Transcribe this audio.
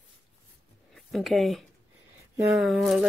Okay, now